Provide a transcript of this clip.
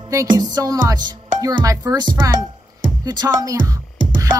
Thank you so much. You were my first friend who taught me how.